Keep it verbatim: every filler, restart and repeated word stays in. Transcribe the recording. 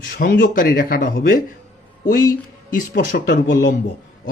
সংযোগকারী রেখাটা হবে ওই স্পর্শকটার উপর লম্ব।